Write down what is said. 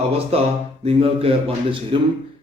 അവസ്ഥ നിങ്ങൾക്ക് വന്നു ചേരും.